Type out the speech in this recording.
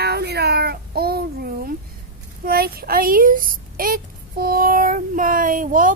In our old room, like I used it for my wall.